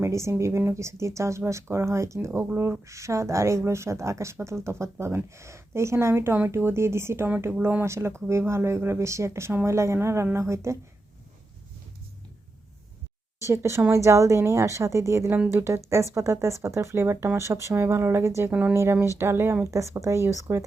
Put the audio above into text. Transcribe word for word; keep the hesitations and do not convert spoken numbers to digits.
Medicine বিভিন্ন কিছু দিয়ে চাষবাস করা হয়, কিন্তু ওগুলোর স্বাদ আর এগুলোর স্বাদ আকাশ পাতাল তফাৎ পাবেন। তো এখানে আমি টমেটোও দিয়ে দিছি। টমেটোগুলোও মশলা খুবই ভালো, এগুলো বেশি একটা সময় লাগে না রান্না হইতে, বেশি একটা সময় জাল দিইনি। আর সাথে দিয়ে দিলাম দুটো তেজপাতা। তেজপাতার ফ্লেভারটা আমার সবসময় ভালো লাগে, যে কোনো নিরামিষ ডালে আমি তেজপাতা ইউজ করে।